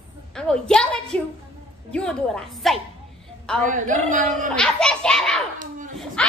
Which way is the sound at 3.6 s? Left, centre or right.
Right.